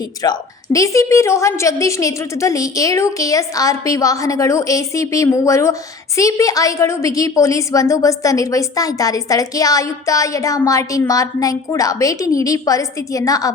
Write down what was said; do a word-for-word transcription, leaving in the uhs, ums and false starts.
DCP Rohan Jagadish ನೇತೃತ್ವದಲ್ಲಿ ಏಳು KSRP ವಾಹನಗಳು, ಎಸಿಪಿ, ಮೂವರು ಸಿಪಿಐಗಳು ಬಿಗಿ ಪೊಲೀಸ್ ಬಂದೋಬಸ್ತ್ ನಿರ್ವಹಿಸ್ತಾ ಇದ್ದಾರೆ. ಸ್ಥಳಕ್ಕೆ ಆಯುಕ್ತ ಯಡಾ ಮಾರ್ಟಿನ್ ಮಾರ್ಬನ್ಯಾಂಗ್ ಕೂಡ ಭೇಟಿ ನೀಡಿ ಪರಿಸ್ಥಿತಿಯನ್ನ.